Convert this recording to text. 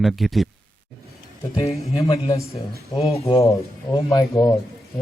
घेतली. तर ते हे म्हटलं असतं, "Oh God, oh my God."